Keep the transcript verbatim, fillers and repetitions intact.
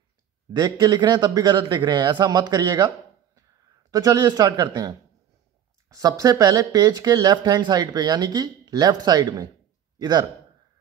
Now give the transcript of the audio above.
देख के लिख रहे हैं तब भी गलत लिख रहे हैं, ऐसा मत करिएगा। तो चलिए स्टार्ट करते हैं। सबसे पहले पेज के left hand side पे, यानी कि लेफ्ट साइड में इधर।